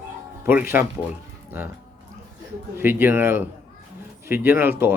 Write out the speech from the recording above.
For example, si General Torre.